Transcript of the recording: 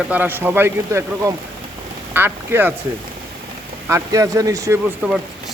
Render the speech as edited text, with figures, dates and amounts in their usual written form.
তারা সবাই কিন্তু একরকম আটকে আছে, নিশ্চয়ই বুঝতে পারছেন।